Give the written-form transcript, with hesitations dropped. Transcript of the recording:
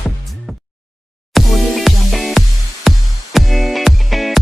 Audio Jungle.